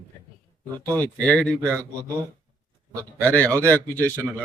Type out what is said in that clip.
ಇವತ್ತು KIADB ಆಗ್ಬೋದು, ಇವತ್ತು ಬೇರೆ ಯಾವುದೇ ಅಕ್ವಿಜೇಷನ್.